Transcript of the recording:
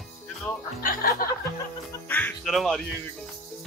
Hello, शर्म आ रही है मेरे को।